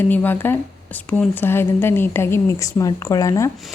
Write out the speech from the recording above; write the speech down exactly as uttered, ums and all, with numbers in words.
ಇವಾಗ ಸ್ಪೂನ್ ಸಹಾಯದಿಂದ ನೀಟಾಗಿ ಮಿಕ್ಸ್ ಮಾಡ್ಕೊಳ್ಳೋಣ.